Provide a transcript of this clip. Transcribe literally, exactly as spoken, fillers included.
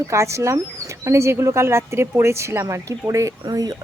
কাচলাম, মানে যেগুলো কাল রাত্রিরে পরেছিলাম আর কি, পরে ওই।